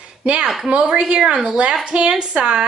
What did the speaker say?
Now come over here on the left-hand side.